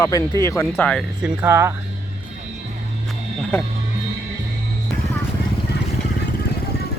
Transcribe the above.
ก็เป็นที่ขนส่ายสินค้า